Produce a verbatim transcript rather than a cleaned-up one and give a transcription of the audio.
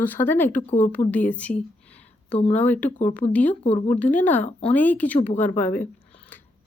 সাথে না একটু কর্পূর দিয়েছি, তোমরাও একটু কর্পূর দিও। কর্পূর দিলে না অনেক কিছু উপকার পাবে।